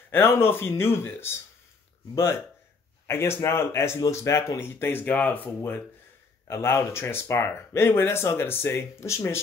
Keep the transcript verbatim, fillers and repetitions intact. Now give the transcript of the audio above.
And I don't know if he knew this, but I guess now as he looks back on it, he thanks God for what allowed to transpire. But anyway, that's all I gotta say. This your man.